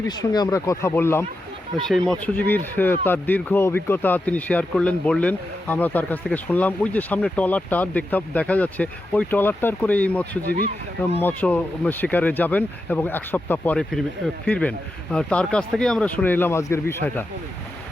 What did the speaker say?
সঙ্গে আমরা কথা বললাম, সেই মৎস্যজীবীর তার দীর্ঘ অভিজ্ঞতা তিনি শেয়ার করলেন, বললেন, আমরা তার কাছ থেকে শুনলাম। ওই যে সামনে ট্রলারটা দেখা যাচ্ছে, ওই ট্রলারটার করে এই মৎস্যজীবী মৎস্য শিকারে যাবেন এবং এক সপ্তাহ পরে ফিরবেন। তার কাছ থেকেই আমরা শুনে এলাম আজকের বিষয়টা।